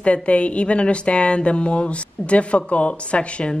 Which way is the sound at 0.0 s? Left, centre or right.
Left.